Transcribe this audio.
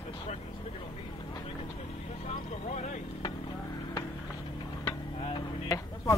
This